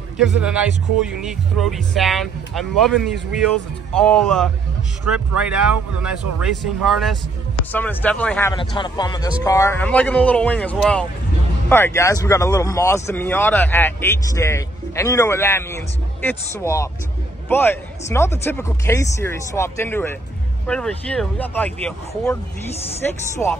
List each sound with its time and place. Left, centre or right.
0.2 s speech: centre